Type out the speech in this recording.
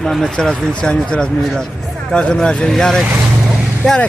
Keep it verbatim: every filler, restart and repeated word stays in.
Mamy coraz więcej, a nie coraz mniej lat. W każdym razie Jarek, Jarek.